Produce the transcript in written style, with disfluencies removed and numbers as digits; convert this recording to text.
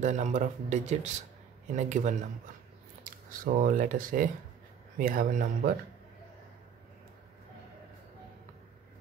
The number of digits in a given number. So let us say we have a number.